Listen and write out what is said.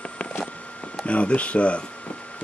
Now this